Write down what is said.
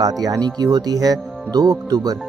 कात्यायनी की होती है 2 अक्टूबर।